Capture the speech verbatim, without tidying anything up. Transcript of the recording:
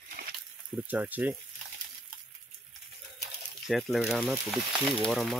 பிடிச்சாச்சு. சேத்துல விடாமல் பிடிச்சி ஓரமாக.